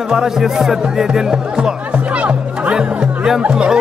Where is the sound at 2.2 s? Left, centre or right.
Right.